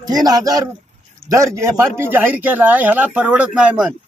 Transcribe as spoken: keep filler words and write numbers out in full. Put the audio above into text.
तीन हजार दर F R P जाहीर केला आहे, ह्याला परवडत नाही म्हण.